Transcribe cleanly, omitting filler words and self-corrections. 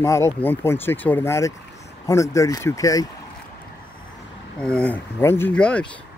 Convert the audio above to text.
Model, 1.6 automatic, 132K. Runs and drives.